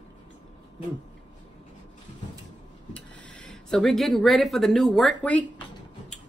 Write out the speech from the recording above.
So we're getting ready for the new work week.